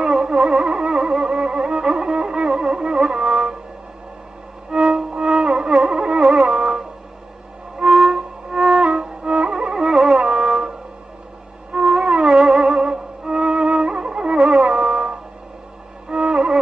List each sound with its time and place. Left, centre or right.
0.0 s music: centre
4.6 s music: centre
9.8 s music: centre
11.7 s music: centre